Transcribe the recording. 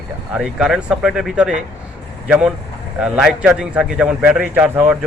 আর এই কারেন্ট সাপ্লাইটার ভিতরে যেমন লাইট চার্জিং থাকে, যেমন ব্যাটারি চার্জ হওয়ার জন্য।